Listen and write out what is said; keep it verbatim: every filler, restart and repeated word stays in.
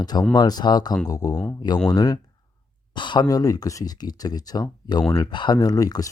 정말 사악한 거고 영혼을 파멸로 이끌 수 있, 있죠, 그렇죠? 영혼을 파멸로 이끌 수.